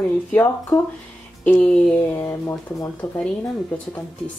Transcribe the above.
Il fiocco, e molto molto carina, mi piace tantissimo.